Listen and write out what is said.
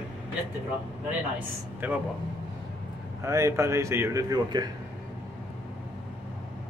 Jättebra. Very nice. Det var bra. Här är pariserhjulet vi åker.